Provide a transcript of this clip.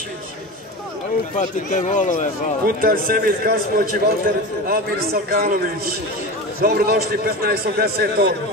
Upatite volove, hvala. Putar Semir Kasmović i Valter Amir Salkanović. Dobrodošli 15.10.